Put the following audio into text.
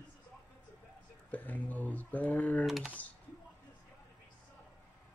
Bengals, Bears.